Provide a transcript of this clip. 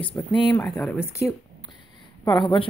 Facebook name. I thought it was cute. Bought a whole bunch.